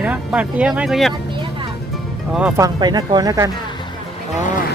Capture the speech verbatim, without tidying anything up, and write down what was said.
นะบ้านเปียไหมเขาเรียก อ๋อฟังไปนครแล้วกัน อ๋อ